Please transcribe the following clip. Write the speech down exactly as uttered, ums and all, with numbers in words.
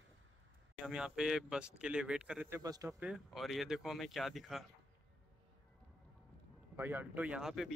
हम यहाँ पे बस के लिए वेट कर रहे थे बस स्टॉप पे, और ये देखो हमें क्या दिखा भाई, अल्टो यहाँ पे भी।